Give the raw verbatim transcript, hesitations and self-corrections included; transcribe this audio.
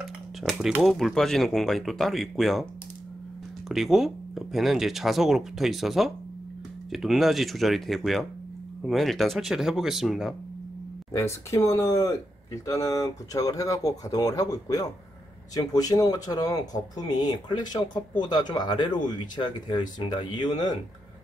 자, 그리고 물 빠지는 공간이 또 따로 있고요. 그리고 옆에는 이제 자석으로 붙어 있어서 이제 높낮이 조절이 되고요. 그러면 일단 설치를 해보겠습니다. 네, skimmer는 일단은 부착을 해갖고 가동을 하고 있고요. 지금 보시는 것처럼 거품이 컬렉션 컵보다 좀 아래로 위치하게 되어 있습니다. 이유는